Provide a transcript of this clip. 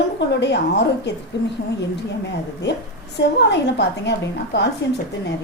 எலும்புகளுடைய ஆரோக்கியத்திற்கு மிகவும் இன்றியமையாதது. செவ்வாழையில் பார்த்தீங்க அப்படின்னா கால்சியம் சத்து நிறைய.